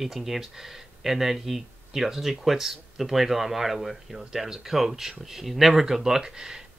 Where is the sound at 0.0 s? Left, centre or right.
Centre.